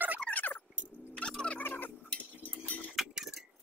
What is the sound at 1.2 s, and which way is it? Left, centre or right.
Fowl, centre.